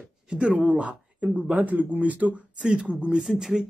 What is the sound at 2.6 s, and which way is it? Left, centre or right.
Speech, right.